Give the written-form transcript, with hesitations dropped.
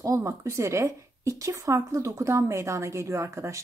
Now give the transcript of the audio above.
Olmak üzere iki farklı dokudan meydana geliyor arkadaşlar.